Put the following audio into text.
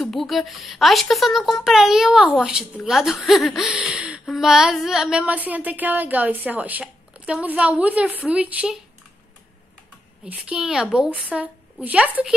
Buga. Acho que eu só não compraria o Arrocha, tá ligado? Mas mesmo assim até que é legal esse Arrocha. Temos a User Fruit. A skin, a bolsa. O gesto que